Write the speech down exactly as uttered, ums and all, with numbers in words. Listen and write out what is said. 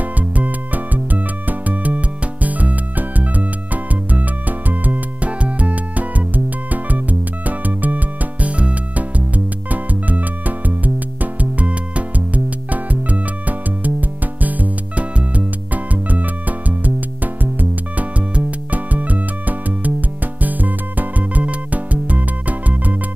(no speech)